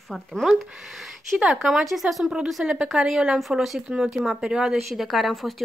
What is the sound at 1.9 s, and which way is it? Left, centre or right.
Speech, centre.